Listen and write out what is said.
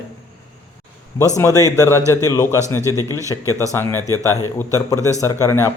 बसमध्ये इतर राज्यातील लोक असण्याची देखील शक्यता सांगण्यात येत आहे. उत्तर प्रदेश सरकारने.